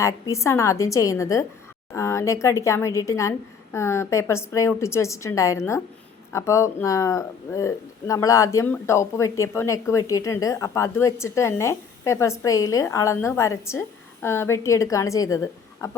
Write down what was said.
Back പീസാണ് ആദ്യം ചെയ്യുന്നത്. നെക്ക് അടിക്കാൻ വേണ്ടിയിട്ട് ഞാൻ പേപ്പർ സ്പ്രേ ഒട്ടിച്ച് വെച്ചിട്ടുണ്ടായിരുന്നു. അപ്പോൾ നമ്മൾ ആദ്യം ടോപ്പ് വെട്ടിയപ്പോൾ നെക്ക് വെട്ടിയിട്ടുണ്ട്. അപ്പോൾ അത് വെച്ചിട്ട് തന്നെ പേപ്പർ സ്പ്രേയിൽ അളന്ന് വരച്ച് വെട്ടിയെടുക്കുകയാണ് ചെയ്തത്. അപ്പോൾ.